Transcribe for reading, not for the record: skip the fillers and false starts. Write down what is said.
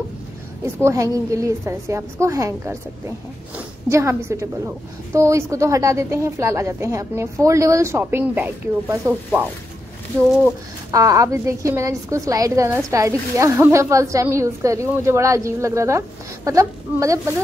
इसको हैंगिंग के लिए इस तरह से आप इसको हैंग कर सकते हैं जहाँ भी सूटेबल हो। तो इसको तो हटा देते हैं, फिलहाल आ जाते हैं अपने foldable shopping bag के ऊपर। सो वाओ, जो आप देखिए मैंने जिसको स्लाइड करना स्टार्ट किया, मैं first time use कर रही हूँ, मुझे बड़ा अजीब लग रहा था, मतलब।